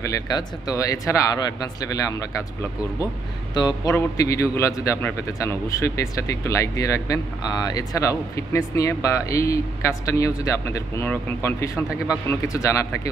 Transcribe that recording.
লেভেলের কাজ। তো এছাড়া আরও অ্যাডভান্স লেভেলে আমরা কাজগুলো করব। তো পরবর্তী ভিডিওগুলো যদি আপনারা পেতে চান অবশ্যই পেজটাতে একটু লাইক দিয়ে রাখবেন। এছাড়াও ফিটনেস নিয়ে বা এই কাজটা নিয়েও যদি আপনাদের কোনো রকম কনফিউশন থাকে বা কোনো কিছু জানার থাকে।